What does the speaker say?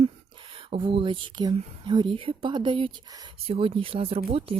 Вулички, горіхи падають. Сьогодні йшла з роботи.